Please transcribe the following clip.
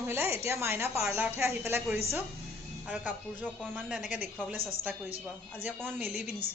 নহ'লে এতিয়া মাইনা পাৰ্লাৰতহে আহি পেলাই কৰিছোঁ আৰু কাপোৰযোৰ অকণমান এনেকৈ দেখুৱাবলৈ চেষ্টা কৰিছোঁ বাৰু। আজি অকণমান মেলি পিন্ধিছোঁ।